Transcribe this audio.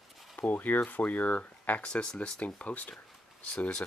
Pull here for your access listing poster. So there's a